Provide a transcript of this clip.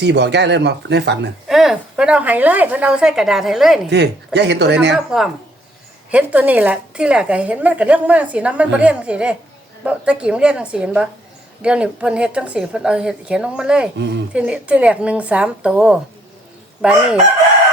ที่บอกยายเล่นมาในฝันน่ะ เออเพิ่นเอาให้เลยเพิ่นเอาใส่กระดาษให้เลยนี่ ที่ยายเห็นตัวใดเนี่ย เพิ่นเอามาพร้อม เห็นตัวนี้แหละที่แรกก็เห็นมันก็เรื่องมาจังซี่เนาะมันบ่เรียงจังซี่เด้บ่ตะกี้มันเรียงจังซี่เห็นบ่เดี๋ยวนี้เพิ่นเฮ็ดจังซี่เพิ่นเอาเฮ็ดเขียนลงมาเลย อืม ทีนี้ที่แรก13โตวบัดนี้